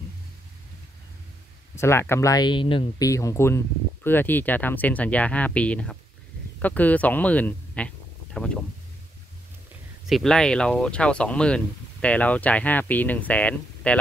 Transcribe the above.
สละกำไร 1 ปีของคุณเพื่อที่จะทำเซ็นสัญญา 5 ปีนะครับ ก็คือ 20,000 นะท่านผู้ชม 10 ไร่เราเช่า 20,000 แต่เราจ่าย 5 ปี 100,000 แต่